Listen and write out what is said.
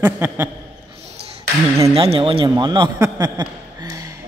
Nyob nyias ua nyias mov noj.